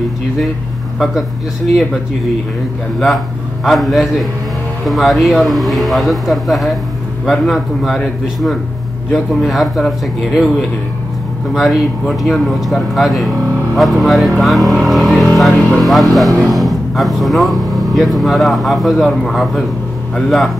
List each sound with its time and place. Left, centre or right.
0.9 s speech: centre
3.6 s speech: centre
11.5 s speech: centre